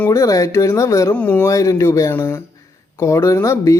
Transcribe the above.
കൂടി റേറ്റ് വരുന്നത് വെറും 3000 രൂപയാണ്. കോഡ് വരുന്നത്.